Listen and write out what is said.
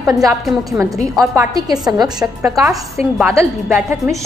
पंजाब के मुख्यमंत्री और पार्टी के संरक्षक प्रकाश सिंह बादल भी बैठक में।